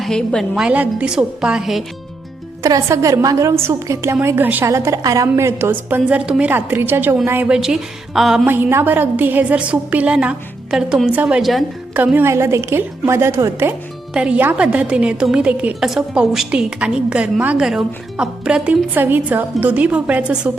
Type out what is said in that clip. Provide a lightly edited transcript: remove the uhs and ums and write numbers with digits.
आहे, बनवायला अगदी सोपं आहे. तर असं गरमागरम सूप घेतल्यामुळे घशाला तर आराम मिळतोच, पण जर तुम्ही रात्रीच्या जेवणाऐवजी महिनाभर अगदी हे जर सूप पिलं ना तर तुमचं वजन कमी व्हायला देखील मदत होते. तर या पद्धतीने तुम्ही देखील असं पौष्टिक आणि गरमागरम अप्रतिम चवीचं दुधी भोपळ्याचं सूप.